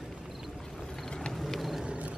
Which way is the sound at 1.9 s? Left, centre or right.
Right.